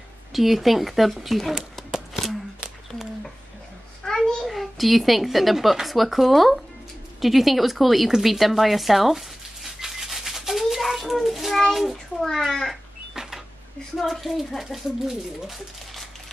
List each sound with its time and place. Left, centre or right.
0.3 s speech: centre
1.8 s a sound: centre
4.0 s a sound: centre
4.4 s speech: centre
8.1 s a sound: centre
11.7 s speech: centre
12.2 s a child's voice: centre
13.1 s cash register: centre
13.9 s speech: centre